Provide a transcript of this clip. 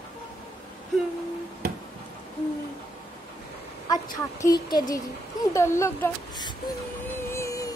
अच्छा ठीक है दीदी, डर लग रहा।